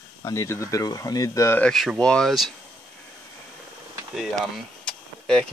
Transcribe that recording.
I needed I need the extra wires, the air